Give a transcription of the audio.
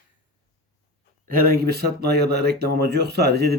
Herhangi bir satma ya da reklam amacı yok. Sadece